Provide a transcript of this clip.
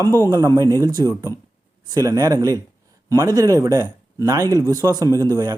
சம்பவங்கள் நம்மை நெகிழ்ச்சியூட்டும். சில நேரங்களில் மனிதர்களை விட நாய்கள் விசுவாசம் மிகுந்தவையாக.